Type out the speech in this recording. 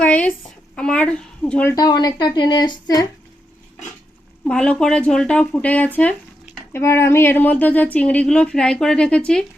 Guys, আমার ঝোলটাও অনেকটা টেনে এসছে, ভালো করে ঝোলটাও ফুটে গেছে। এবার আমি এর মধ্যে যে চিংড়িগুলো ফ্রাই করে রেখেছি।